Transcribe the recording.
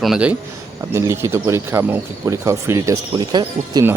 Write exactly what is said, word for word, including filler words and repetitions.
অনুযায়ী আপনি লিখিত পরীক্ষা, মৌখিক পরীক্ষা ও ফিল্ড টেস্ট পরীক্ষায় উত্তীর্ণ।